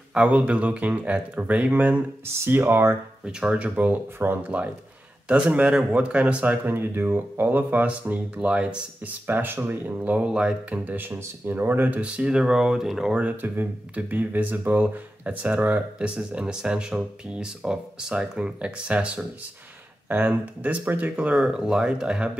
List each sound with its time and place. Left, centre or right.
0.1 s speech: centre
2.2 s speech: right
3.3 s speech: centre
9.2 s speech: right; by 13.1 s centre
13.1 s speech: right